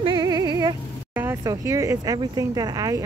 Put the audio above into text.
Me. Guys, so here is everything that I